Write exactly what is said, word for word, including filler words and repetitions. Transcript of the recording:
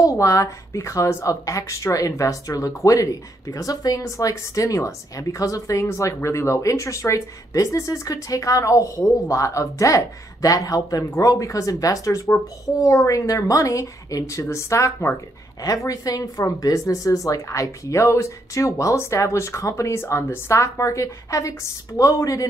Lot because of extra investor liquidity. Because of things like stimulus and because of things like really low interest rates, businesses could take on a whole lot of debt. That helped them grow because investors were pouring their money into the stock market. Everything from businesses like I P Os to well-established companies on the stock market have exploded in